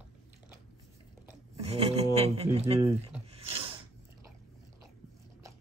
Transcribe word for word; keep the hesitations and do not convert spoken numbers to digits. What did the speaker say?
Oh, Kiki.